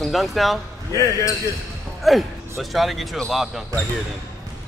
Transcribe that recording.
Some dunks now? Yeah, let's get it. Hey. Let's try to get you a lob dunk right here then.